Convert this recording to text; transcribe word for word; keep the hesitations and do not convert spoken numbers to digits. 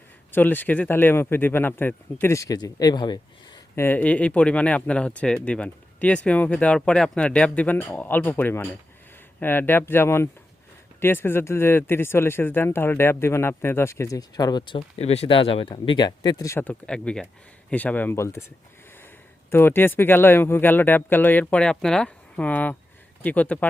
চল্লিশ কেজি, তাহলে এমওপি দিবেন আপনি তিরিশ কেজি। এইভাবে এই এই পরিমাণে আপনারা হচ্ছে দিবেন। টিএসপি এমওপি দেওয়ার পরে আপনারা ড্যাপ দিবেন অল্প পরিমাণে। ড্যাপ যেমন টিএসপি যদি তিরিশ চল্লিশ কেজি দেন, তাহলে ড্যাপ দিবেন আপনি দশ কেজি সর্বোচ্চ, এর বেশি দেওয়া যাবে না বিঘায়, তেত্রিশ শতক এক বিঘায় হিসাবে আমি বলতেছি। তো টিএসপি গেল, এমওপি গেল, ড্যাপ গেল। এরপরে আপনারা কী করতে পারেন?